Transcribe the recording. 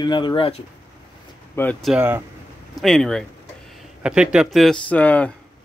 Another ratchet. But at any rate, I picked up this.